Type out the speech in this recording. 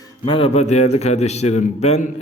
Merhaba değerli kardeşlerim. Ben